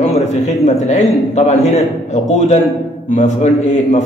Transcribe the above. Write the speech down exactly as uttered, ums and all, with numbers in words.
العمر في خدمة العلم. طبعا هنا عقودا مفعول إيه؟